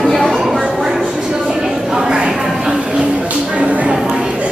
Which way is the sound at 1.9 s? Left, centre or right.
Right.